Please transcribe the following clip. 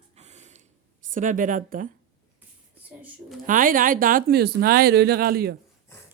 Sıra Berat'ta. Sen şuraya. Hayır hayır, dağıtmıyorsun. Hayır, öyle kalıyor.